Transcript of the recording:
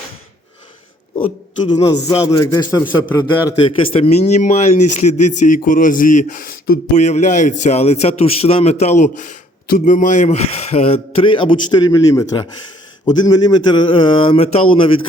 От тут у нас ззаду, як десь там все придерте, якісь там мінімальні сліди цієї корозії тут появляються, але ця товщина металу, тут ми маємо 3 або 4 мм. 1 мм металу на